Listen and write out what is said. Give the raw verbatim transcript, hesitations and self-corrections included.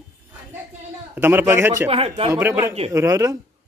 તમારા પગે જ છે. ઉભરે ઉભરે.